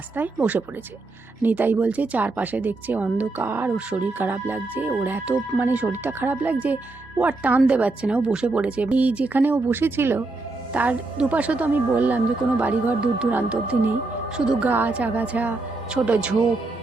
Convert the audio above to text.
রাস্তায় বসে পড়েছে। নিতাই বলছে চারপাশে দেখছে অন্ধকার, ওর শরীর খারাপ লাগছে, ওর এত মানে শরীরটা খারাপ লাগছে ও আর টানতে পারছে না, ও বসে পড়েছে। এই যেখানে ও বসেছিল তার দুপাশে তো আমি বললাম যে কোনো বাড়িঘর দূর দূরান্ত অবধি নেই, শুধু গাছ আগাছা, ছোট ঝোপ।